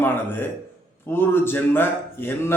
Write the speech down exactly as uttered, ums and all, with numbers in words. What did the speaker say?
ஆனது பூர்வ ஜென்ம என்ன.